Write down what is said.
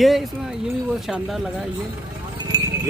ये इसमें ये भी बहुत शानदार लगा है ये।